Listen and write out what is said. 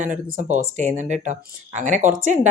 ഞാനൊരു ദിവസം പോസ്റ്റ് ചെയ്യുന്നുണ്ട് കേട്ടോ. അങ്ങനെ കുറച്ച്.